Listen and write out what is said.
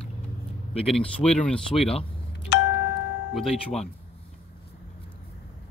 They're getting sweeter and sweeter with each one.